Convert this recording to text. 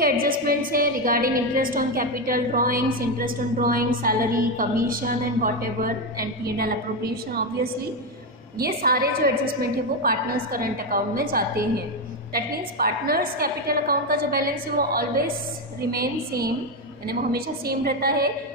Adjustments है regarding interest on capital drawings, interest on drawing, salary, commission and whatever, and P&L appropriation obviously. ये सारे जो adjustment है वो partners current account में जाते हैं। That means partners capital account का जो बैलेंस है वो always remain same, यानी वो हमेशा सेम रहता है।